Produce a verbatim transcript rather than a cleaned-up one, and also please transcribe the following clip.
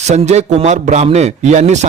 संजय कुमार ब्राह्मणे यांनी.